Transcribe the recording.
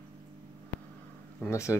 Unless they're